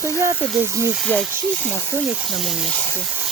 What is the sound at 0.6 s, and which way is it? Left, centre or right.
Speech, right.